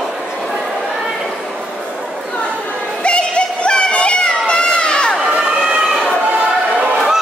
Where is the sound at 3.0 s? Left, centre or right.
Left.